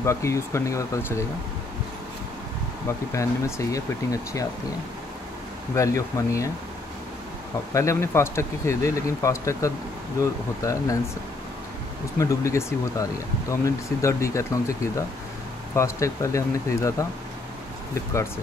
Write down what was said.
बाकी यूज़ करने के बाद पता चलेगा। बाकी पहनने में सही है, फिटिंग अच्छी आती है, value of money है। हाँ, पहले हमने फास्टैग के ख़रीदे, लेकिन फास्टैग का जो होता है लेंस उसमें डुप्लीकेसी बहुत आ रही है, तो हमने सीधा डीकैथलॉन से ख़रीदा। फास्टैग पहले हमने ख़रीदा था फ्लिपकार्ट से।